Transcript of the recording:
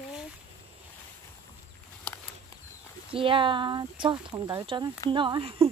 Chia cho thùng đỡ cho nó.